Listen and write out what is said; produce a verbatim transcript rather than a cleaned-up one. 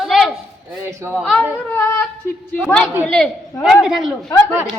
লে। এই শোভা। লে, থাকলো।